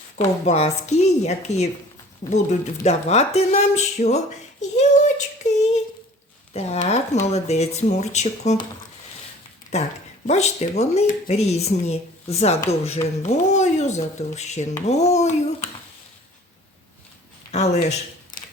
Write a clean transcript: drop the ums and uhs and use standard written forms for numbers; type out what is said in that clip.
Ковбаски, які будуть вдавати нам, що гілочки. Так, молодець, Мурчику. Так, бачите, вони різні за довжиною, за товщиною. Але ж